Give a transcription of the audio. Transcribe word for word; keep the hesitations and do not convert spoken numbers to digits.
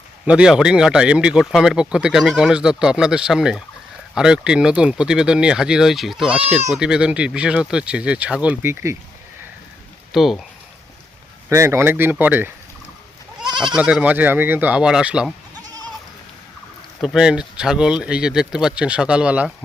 Nadia Haringhata MD goat ফার্মের পক্ষ থেকে আমি গণেশ দত্ত আপনাদের সামনে আরও একটি নতুন প্রতিবেদন নিয়ে হাজির হয়েছি। তো আজকের প্রতিবেদনটির বিশেষত্ব হচ্ছে যে ছাগল বিক্রি। তো ফ্রেন্ড, অনেক দিন পরে আপনাদের মাঝে আমি কিন্তু আবার আসলাম। তো ফ্রেন্ড, ছাগল এই যে দেখতে পাচ্ছেন সকালবেলা।